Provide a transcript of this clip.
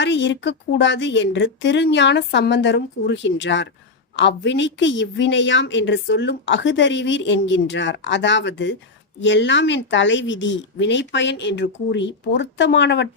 இருக்கக்கூடாது என்று திருஞான சம்பந்தரும் கூறுகின்றார். அவ்வினைக்கு இவ்வினையாம் என்று சொல்லும் அஃதறிவீர் என்கின்றார். அதாவது எல்லாம் என் தலைவிதி வினைப்பயன் என்று கூறி பொருத்தமானவற்றை.